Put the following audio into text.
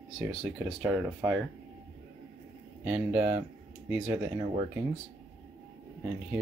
Seriously, could have started a fire. And these are the inner workings. And